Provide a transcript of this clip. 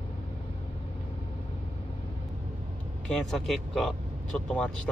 検査結果、ちょっと待ちた。